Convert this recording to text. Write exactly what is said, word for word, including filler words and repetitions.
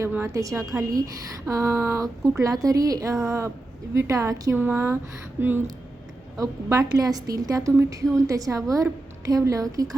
तेव्हा त्याच्याखाली कुठला तरी विटा किंवा बाटल्या असतील, त्या तुम्ही ठेवून त्याच्यावर ठेवलं की.